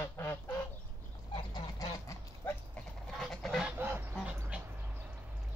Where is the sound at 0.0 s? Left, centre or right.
Left.